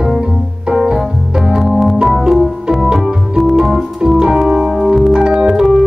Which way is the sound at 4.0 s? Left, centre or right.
Centre.